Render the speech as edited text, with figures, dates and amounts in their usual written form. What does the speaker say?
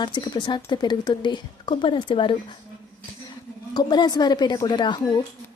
మానసిక ప్రశాంతత పెరుగుతుంది. కుంభరాశి వారిపైన కూడా రాహువు.